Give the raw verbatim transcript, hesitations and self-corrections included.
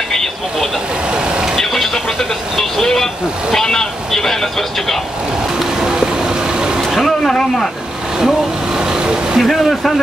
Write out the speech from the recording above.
Є свобода. Я хочу запросити до слова пана Євгена Сверстюка. Шановна громада, ну, Євген Олександрович.